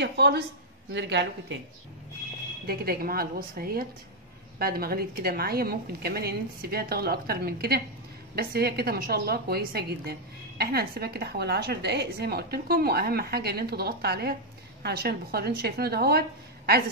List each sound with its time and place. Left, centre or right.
0.0 s a woman's voice: right
2.6 s a woman's voice: right